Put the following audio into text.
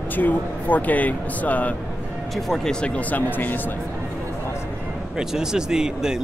Two 4K signals simultaneously. Great, so this is the